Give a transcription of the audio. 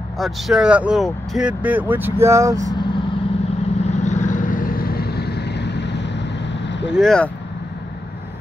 I'd share that little tidbit with you guys. But yeah.